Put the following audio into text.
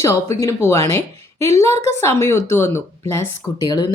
ഷോപ്പിങ്ങിന് പോവാണേ. എല്ലാവർക്കും സമയം ഒത്തു വന്നു. പ്ലസ് കുട്ടികളും.